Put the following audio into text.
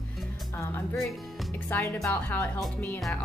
I'm very excited about how it helped me, and I